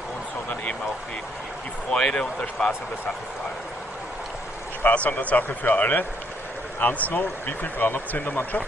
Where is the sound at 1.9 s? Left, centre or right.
Centre.